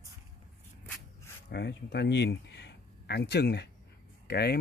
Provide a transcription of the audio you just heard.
Đấy, chúng ta nhìn áng chừng này, cái.